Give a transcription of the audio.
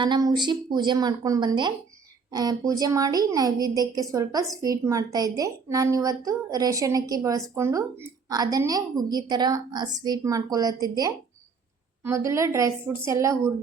ಸ್ನಾನ ಮುಗಿಸಿ ಪೂಜೆ ಮಾಡ್ಕೊಂಡು ಬಂದೆ. ಪೂಜೆ ಮಾಡಿ ನೈವೇದ್ಯಕ್ಕೆ ಸ್ವಲ್ಪ ಸ್ವೀಟ್ ಮಾಡ್ತಾಯಿದ್ದೆ. ನಾನಿವತ್ತು ರೇಷನ್ ಅಕ್ಕಿ ಬಳಸ್ಕೊಂಡು ಅದನ್ನೇ ಹುಗ್ಗಿ ಥರ ಸ್ವೀಟ್ ಮಾಡ್ಕೊಳತ್ತಿದ್ದೆ. ಮೊದಲು ಡ್ರೈ ಫ್ರೂಟ್ಸ್ ಎಲ್ಲ ಹುರಿದು.